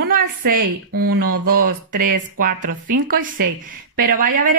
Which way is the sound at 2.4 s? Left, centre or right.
Right.